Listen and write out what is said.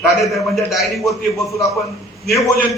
राणे साहेबांच्या डायनिंग वरती बसून आपण स्नेहभोजन.